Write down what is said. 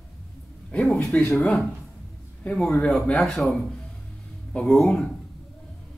Og her må vi spidse ørerne. Her må vi være opmærksomme og vågne.